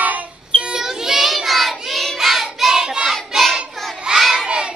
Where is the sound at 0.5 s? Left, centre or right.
Centre.